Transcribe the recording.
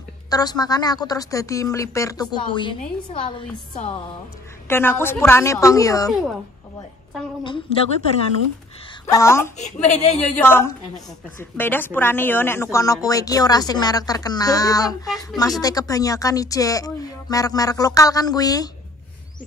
Terus makanya aku terus dadi melipir tuku kuwi. Ini selalu iso. Dan aku sepurane, Pong, yo. Apa? Ndak kuwi bar nganu. Pong, Beda yo yo. Pong. Beda sepurane yo nek nukono kowe iki ora sing merek terkenal. Maksudnya kebanyakan ijek merek-merek lokal kan kuwi.